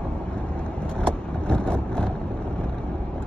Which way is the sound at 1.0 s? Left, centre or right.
Centre.